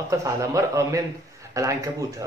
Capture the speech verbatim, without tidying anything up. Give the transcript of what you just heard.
أقف على مرأى من العنكبوت.